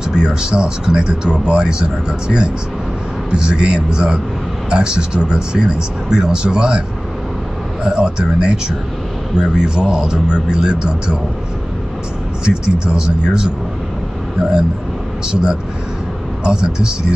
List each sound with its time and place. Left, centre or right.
0.1 s speech: centre
7.8 s speech: centre
12.4 s speech: centre